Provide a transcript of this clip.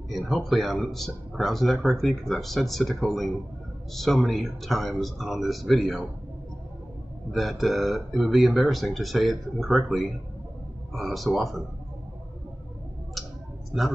And hopefully I'm pronouncing that correctly, because I've said citicoline so many times on this video that it would be embarrassing to say it incorrectly so often. It's not